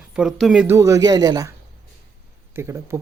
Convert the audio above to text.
परत तुम्ही दोघं गेलेला तिकडं.